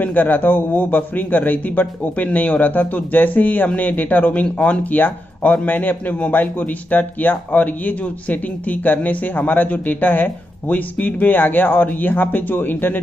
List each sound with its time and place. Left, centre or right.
0.0 s a man's voice: left